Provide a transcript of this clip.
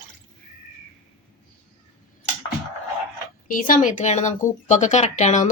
ഈ സമയത്ത് വേണം നമുക്ക് ഉപ്പൊക്കെ കറക്റ്റ് ആണോ.